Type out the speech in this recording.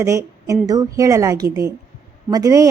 ಎಂದು ಹೇಳಲಾಗಿದೆ. ಮದುವೆಯ.